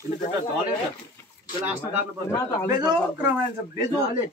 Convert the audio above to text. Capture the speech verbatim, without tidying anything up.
बेजोक रमाइलो छ, बेजोक।